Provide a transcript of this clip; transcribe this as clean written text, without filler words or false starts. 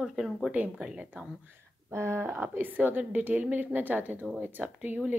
और फिर उनको टेम कर लेता हूँ। आप इससे अगर डिटेल में लिखना चाहते हैं तो it's up to you.